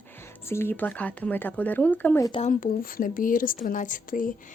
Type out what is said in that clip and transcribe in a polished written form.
З її плакатами та подарунками. І там був набір з 12.